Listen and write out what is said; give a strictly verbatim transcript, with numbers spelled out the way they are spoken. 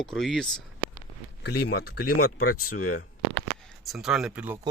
Круїз, клімат. Клімат працює. Центральний підлокотник.